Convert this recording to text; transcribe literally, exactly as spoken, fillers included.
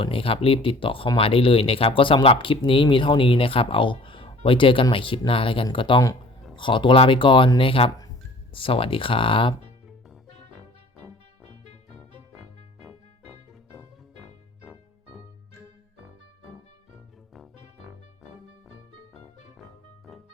นะครับรีบติดต่อเข้ามาได้เลยนะครับ ก็สำหรับคลิปนี้มีเท่านี้นะครับ เอาไว้เจอกันใหม่คลิปหน้าแล้วกัน ก็ต้องขอตัวลาไปก่อนนะครับ สวัสดีครับ